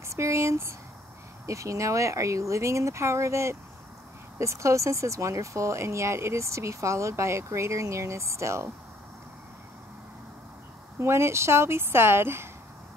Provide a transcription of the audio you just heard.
Experience? If you know it, are you living in the power of it? This closeness is wonderful, and yet it is to be followed by a greater nearness still. When it shall be said,